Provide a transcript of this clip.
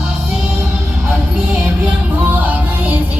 สิ่งอันมีเพียงพอในชี